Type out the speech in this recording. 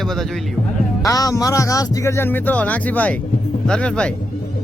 બધા જોઈ લ્યો. હા, મારા ખાસ જીગરજાન મિત્રો નાગસીભાઈ, ધર્મેશભાઈ.